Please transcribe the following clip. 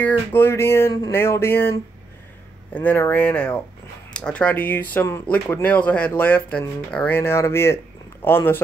Glued in, nailed in, and then I ran out. I tried to use some liquid nails I had left, and I ran out of it on the